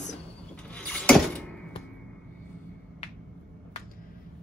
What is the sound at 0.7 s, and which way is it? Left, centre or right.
Mechanisms, centre.